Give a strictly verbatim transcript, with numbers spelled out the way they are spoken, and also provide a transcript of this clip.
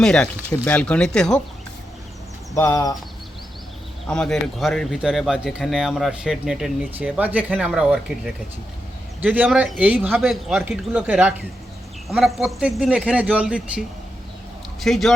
রাখি, সে ব্যালকনিতে হোক বা আমাদের ঘরের ভিতরে বা যেখানে আমরা শেড নেটের নিচে বা যেখানে আমরা অর্কিড রেখেছি, যদি আমরা এইভাবে অর্কিডগুলোকে রাখি, আমরা প্রত্যেক দিন এখানে জল দিচ্ছি, সেই জল।